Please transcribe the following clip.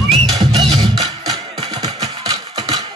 (no speech)